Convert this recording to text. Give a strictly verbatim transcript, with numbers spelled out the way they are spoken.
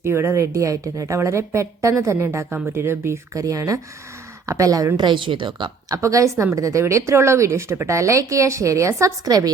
ഇവിടെ റെഡി ആയിട്ടുണ്ട് കേട്ടോ. വളരെ പെട്ടെന്ന് തന്നെ ഉണ്ടാക്കാൻ പറ്റിയൊരു ബീഫ് കറിയാണ്. അപ്പോൾ എല്ലാവരും ട്രൈ ചെയ്ത് നോക്കാം. അപ്പോൾ ഗൈസ്, നമ്മുടെ ഇന്നത്തെ വീഡിയോ ഇത്രയുള്ള. വീഡിയോ ഇഷ്ടപ്പെട്ടാൽ ലൈക്ക് ചെയ്യുക, ഷെയർ ചെയ്യുക, സബ്സ്ക്രൈബ് ചെയ്യുക.